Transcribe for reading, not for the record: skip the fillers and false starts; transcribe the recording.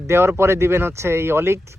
দেওয়ার পরে দিবেন হচ্ছে এই অলিক।